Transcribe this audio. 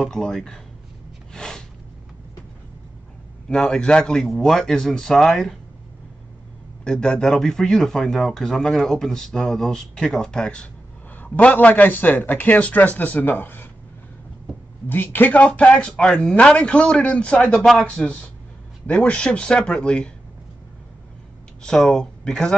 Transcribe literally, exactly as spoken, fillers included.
Look like. Now, exactly what is inside, that, that'll be for you to find out, 'cause I'm not gonna open this, uh, those kickoff packs. But like I said, I can't stress this enough. The kickoff packs are not included inside the boxes. They were shipped separately. So, because